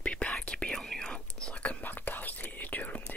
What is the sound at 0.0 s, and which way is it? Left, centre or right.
Whispering, centre.